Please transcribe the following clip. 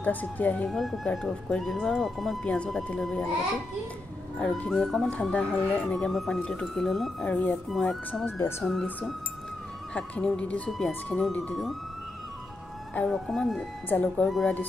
দুটা চিটি আহি গ'ল, কুকাৰটো অফ কৰি দিলোঁ আৰু অকণমান পিঁয়াজো কাটি ল'লোঁ ইয়াৰ লগতে। আৰু এইখিনি অকণমান ঠাণ্ডা হ'লে এনেকৈ মই পানীটো টুকি ল'লোঁ আৰু ইয়াত মই এক চামুচ বেচন দিছোঁ, শাকখিনিও দি দিছোঁ, পিঁয়াজখিনিও দি দিলোঁ আৰু অকণমান জালুকৰ গুড়া দিছোঁ।